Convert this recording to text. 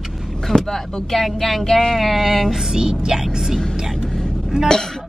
Convertible gang, gang, gang. See gang, see gang. No.